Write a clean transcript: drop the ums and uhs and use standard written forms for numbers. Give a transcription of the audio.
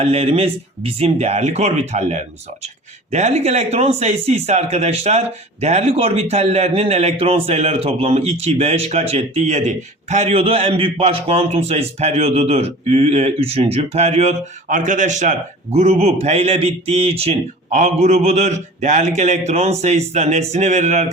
Orbitallerimiz bizim değerlik orbitallerimiz olacak. Değerlik elektron sayısı ise arkadaşlar, değerlik orbitallerinin elektron sayıları toplamı 2, 5 kaç etti? 7. Periyodu en büyük baş kuantum sayısı periyodudur. Üçüncü periyot. Arkadaşlar, grubu P ile bittiği için A grubudur. Değerlik elektron sayısı da nesini verir arkadaşlar?